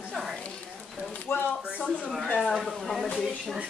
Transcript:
Well, some of them have accommodations.